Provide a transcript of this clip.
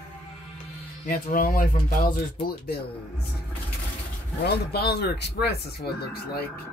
You have to run away from Bowser's bullet bills. We're on the Bowser Express, is what it looks like.